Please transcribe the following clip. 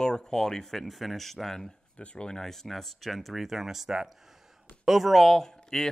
Lower quality fit and finish than this really nice Nest Gen 3 thermostat. Overall,